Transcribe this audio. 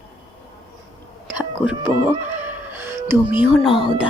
ঠাকুরপো, তুমিও নওদা।